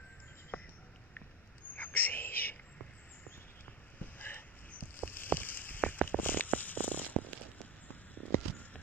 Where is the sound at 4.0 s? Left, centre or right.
Left.